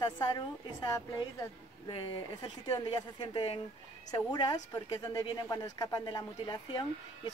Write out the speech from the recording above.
Tasaru is a place that, es el sitio donde ellas se sienten seguras porque es donde vienen cuando escapan de la mutilación y es